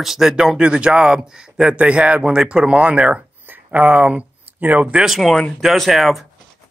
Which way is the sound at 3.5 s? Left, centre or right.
Right.